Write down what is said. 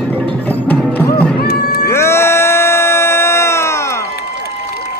Yeah!